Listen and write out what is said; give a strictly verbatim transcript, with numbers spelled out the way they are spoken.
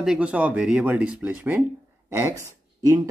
दिएको छ variable displacement x in.